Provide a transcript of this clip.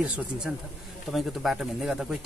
सोचिन्छ नि त। तपाईँको त्यो बाटोमा हिँड्दै गर्दा कोही।